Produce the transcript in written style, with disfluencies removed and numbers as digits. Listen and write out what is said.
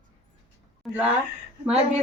माझी.